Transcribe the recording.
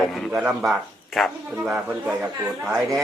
กินก็ลำบาก ครับ เพิ่นว่าเพิ่นก็อยากโปรดภายแน่